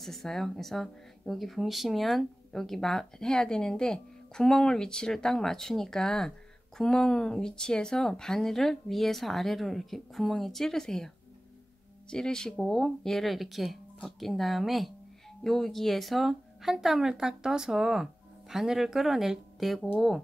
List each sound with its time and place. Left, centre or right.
0.0 s speech: centre
12.1 s speech: centre